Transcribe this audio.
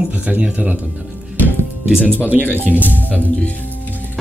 Bakal nyadar atau enggak. Desain sepatunya kayak gini, satu cuy.